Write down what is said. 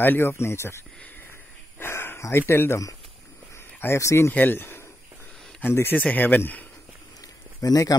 Value of nature. I tell them, I have seen hell and this is a heaven. When I come